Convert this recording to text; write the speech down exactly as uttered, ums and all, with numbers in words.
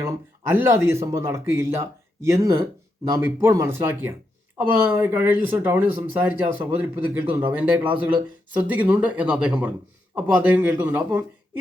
അല്ലാതെ ഈ സംഭവം നടക്കുകയില്ല എന്ന് നാം ഇപ്പോൾ മനസ്സിലാക്കിയാണ്. അപ്പോൾ കഴിഞ്ഞ ദിവസം ടൗണിൽ സംസാരിച്ച ആ സഹോദരൻ ഇപ്പോൾ ഇത് കേൾക്കുന്നുണ്ടാവും, എന്റെ ക്ലാസ്സുകൾ ശ്രദ്ധിക്കുന്നുണ്ട് എന്ന് അദ്ദേഹം പറഞ്ഞു. അപ്പോൾ അദ്ദേഹം കേൾക്കുന്നുണ്ട്. അപ്പം.